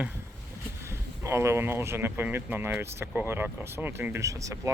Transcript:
Ну, але воно вже непомітно навіть з такого ракурсу. Ну, тим більше це.